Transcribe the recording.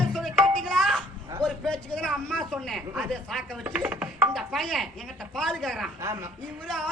சொல்லி கேட்டீங்களா? ஒரு பேச்சுக்கு தானே அம்மா சொன்னேன். அதை சாக்க வச்சு இந்த பையன் என்கிட்ட பால் கேக்குறான். ஆமா. இவரு.